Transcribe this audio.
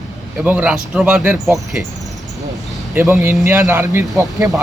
এবং রাষ্ট্রবাদের পক্ষে এবং ইন্ডিয়ান আর্মির পক্ষে।